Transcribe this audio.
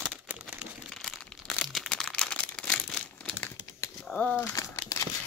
Oh.